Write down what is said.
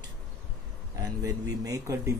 And when we make a